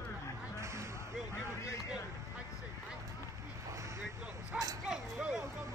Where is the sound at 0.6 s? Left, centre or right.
Right.